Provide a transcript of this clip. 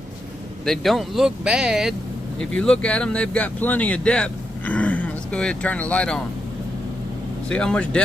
They don't look bad. If you look at them, they've got plenty of depth. Let's go ahead and turn the light on. See how much depth